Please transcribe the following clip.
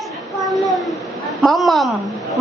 Mamam.